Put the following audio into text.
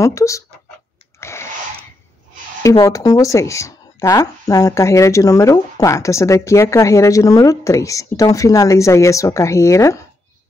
Juntos. E volto com vocês, tá? Na carreira de número 4. Essa daqui é a carreira de número 3. Então, finaliza aí a sua carreira.